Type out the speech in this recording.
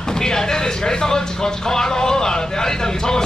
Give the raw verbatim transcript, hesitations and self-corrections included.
伊内底就是共你当好一箍一箍啊捞好啊，对啊，你当去创。